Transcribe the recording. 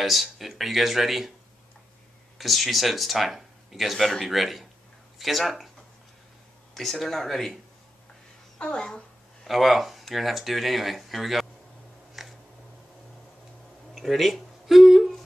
Guys, are you guys ready? Because she said it's time. You guys better be ready. If you guys aren't, they said they're not ready. Oh well. Oh well, you're gonna have to do it anyway. Here we go. Ready?